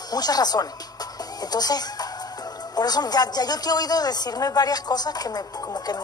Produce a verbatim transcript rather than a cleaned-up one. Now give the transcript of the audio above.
Muchas razones. Entonces, por eso ya, ya yo te he oído decirme varias cosas que me, como que.